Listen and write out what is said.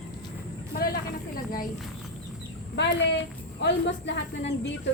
Malalaki na sila, guys. Bale, almost lahat na nandito.